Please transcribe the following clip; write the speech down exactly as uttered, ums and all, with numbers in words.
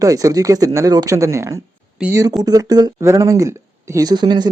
Sergio castle നല്ലൊരു option തന്നെയാണ്. ഈ ഒരു കൂട്ടുകെട്ടുകൾ വരണമെങ്കിൽ ഹീസസ് ഹിമെനെസിന്റെ.